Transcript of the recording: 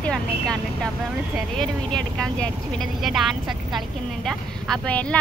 വന്നേക്കാണ് കേട്ടോ. അപ്പോൾ നമ്മൾ ചെറിയൊരു വീഡിയോ എടുക്കാൻ വിചാരിച്ചു. പിന്നെ ഇതിന്റെ ഡാൻസ് ഒക്കെ കളിക്കുന്നുണ്ട്. അപ്പോൾ എല്ലാ